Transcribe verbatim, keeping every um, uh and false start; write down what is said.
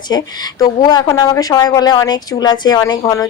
তবুও এখন আমাকে সবাই বলে অনেক চুল আছে, অনেক ঘন।